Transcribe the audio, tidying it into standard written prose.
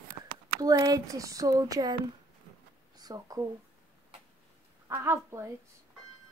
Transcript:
Blades is Soul Gem. So cool. I have blades.